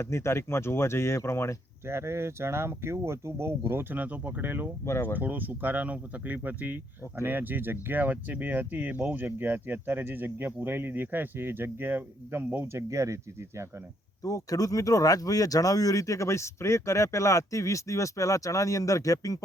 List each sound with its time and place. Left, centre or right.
0.0 s speech: left
1.9 s speech: right
4.0 s speech: right
14.3 s speech: left